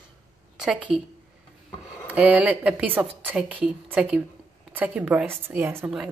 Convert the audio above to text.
Turkey. A piece of turkey breast, yeah, something like